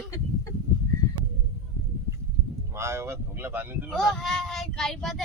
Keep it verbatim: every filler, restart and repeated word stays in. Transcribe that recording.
মা এবার ধোকলা বানিয়ে দিল। ও হ্যাঁ হ্যাঁ, কারি পাতা।